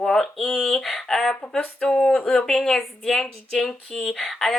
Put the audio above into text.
I po prostu robienie zdjęć dzięki.